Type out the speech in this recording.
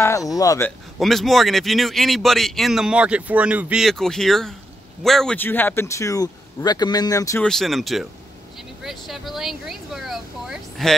I love it. Well, Miss Morgan, if you knew anybody in the market for a new vehicle here, where would you happen to recommend them to or send them to? Jimmy Britt Chevrolet in Greensboro, of course.